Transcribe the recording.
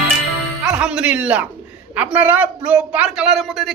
আলহামদুলিল্লাহ, আপনারা ব্লু বার কালারের মধ্যে।